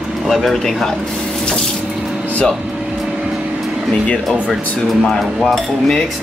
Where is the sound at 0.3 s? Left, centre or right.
Centre.